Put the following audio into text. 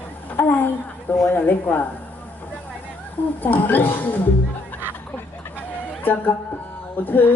อะไร ตัวอย่างเล็กกว่า พูดจาน่าเกลียด จะกล่าวถึ